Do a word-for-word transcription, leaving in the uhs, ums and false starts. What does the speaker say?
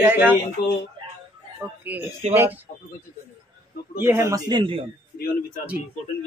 जाएगा। इनको। ओके। उसके बाद ये है मसलिन रियोन। जी।